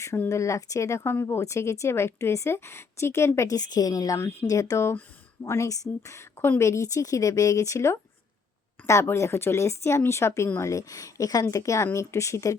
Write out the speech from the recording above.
সুন্দর লাগছে। দেখো আমি পৌঁছে গেছি। এবার একটু এসে চিকেন প্যাটিস খেয়ে নিলাম, যেহেতু অনেকক্ষণ বেরিয়েছি, খিদে পেয়ে গেছিলো। তারপরে দেখো চলে এসেছি আমি শপিং মলে। এখান থেকে আমি একটু শীতের।